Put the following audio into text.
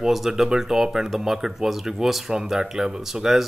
Was the double top and the market was reversed from that level. So guys,